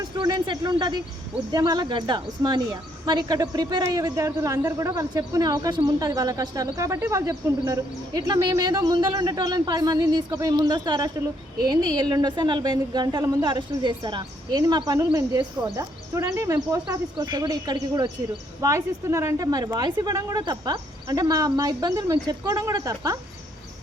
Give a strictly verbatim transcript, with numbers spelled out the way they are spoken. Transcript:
Students ఎట్లుంటుంది, ఉద్యమాల గడ్డ ఉస్మానియా. మరి ఇక్కడ ప్రిపేర్ అయ్యే విద్యార్థులు అందరు కూడా వాళ్ళు చెప్పుకునే అవకాశం ఉంటుంది వాళ్ళ కష్టాలు, కాబట్టి వాళ్ళు చెప్పుకుంటున్నారు. ఇట్లా మేమేదో ముందర ఉండేటోళ్ళని పది మందిని తీసుకుపోయి ముందస్తు అరెస్టులు ఏంది, ఎల్లుండి వస్తే నలభై ఎనిమిది గంటల ముందు అరెస్టులు చేస్తారా ఏంది? మా పనులు మేము చేసుకోవద్దా? చూడండి, మేము పోస్ట్ ఆఫీస్కి వస్తే కూడా ఇక్కడికి కూడా వచ్చిర్రు, వాయిస్ ఇస్తున్నారంటే మరి వాయిస్ ఇవ్వడం కూడా తప్ప, అంటే మా మా ఇబ్బందులు మేము చెప్పుకోవడం కూడా తప్ప.